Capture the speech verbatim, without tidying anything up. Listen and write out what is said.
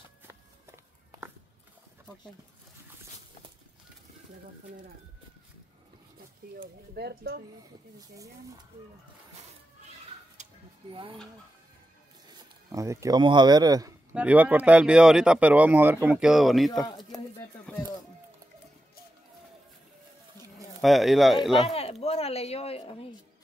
Ok. Le voy a poner a, a tío Gilberto. A tío Ángel. Así que vamos a ver. Iba a cortar el video ahorita, pero vamos a ver cómo quedó de bonita. Tío Gilberto, pero... Ay, y la, la... Bórrale yo. Ay.